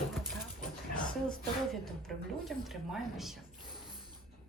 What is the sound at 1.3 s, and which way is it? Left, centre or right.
A woman's voice, centre.